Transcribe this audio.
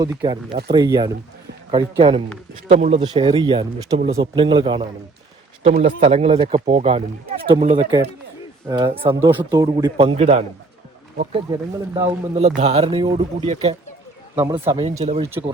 ആസ്വദിക്കാനും യാത്ര ചെയ്യാനും കഴിക്കാനും ഇഷ്ടമുള്ളത് ഷെയർ ചെയ്യാനും ഇഷ്ടമുള്ള സ്വപ്നങ്ങൾ കാണാനും ഇഷ്ടമുള്ള സ്ഥലങ്ങളിലൊക്കെ പോകാനും ഇഷ്ടമുള്ളതൊക്കെ സന്തോഷത്തോടു കൂടി പങ്കിടാനും ഒക്കെ ജനങ്ങളുണ്ടാവും എന്നുള്ള ധാരണയോടുകൂടിയൊക്കെ നമ്മൾ സമയം ചിലവഴിച്ച്.